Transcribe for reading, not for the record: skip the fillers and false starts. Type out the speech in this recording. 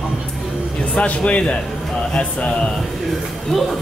In such way that as a